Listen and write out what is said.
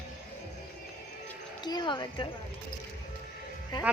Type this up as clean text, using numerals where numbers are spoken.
কি হবে তো?